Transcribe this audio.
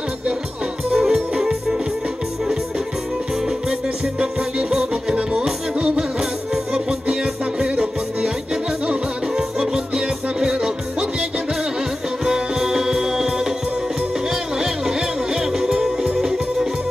ντερό. Μετ' εσέν το καλυβό μ' ένα μοναχό μαλάτ', εγώ ποντία θα παίρω, ποντία κι έναν ομμάτ', εγώ ποντία θα παίρω, ποντία κι έναν ομμάτ'. Έλα, έλα, έλα, έλα.